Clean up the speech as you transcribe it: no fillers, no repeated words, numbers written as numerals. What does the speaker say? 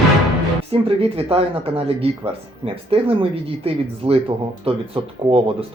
Всім привіт, вітаю на каналі Geekverse. Не встигли ми відійти від злитого 100% до.